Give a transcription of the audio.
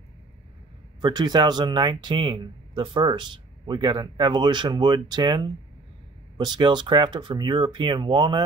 For 2019, the first, we got an Evolution wood tin with scales crafted from European walnut.